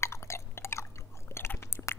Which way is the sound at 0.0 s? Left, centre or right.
Left.